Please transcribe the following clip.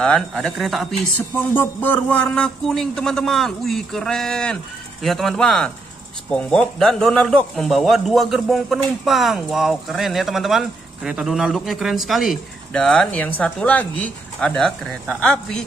Dan ada kereta api SpongeBob berwarna kuning teman-teman. Wih, keren. Lihat teman-teman, SpongeBob dan Donald Duck membawa dua gerbong penumpang. Wow, keren ya teman-teman. Kereta Donald Ducknya keren sekali. Dan yang satu lagi ada kereta api.